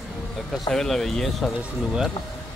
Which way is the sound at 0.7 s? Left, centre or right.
Centre.